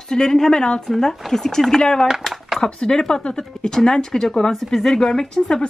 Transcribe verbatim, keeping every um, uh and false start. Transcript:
Kapsüllerin hemen altında kesik çizgiler var. Kapsülleri patlatıp içinden çıkacak olan sürprizleri görmek için sabırsızlanıyorum.